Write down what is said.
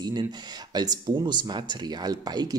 Als Bonusmaterial beigelegt.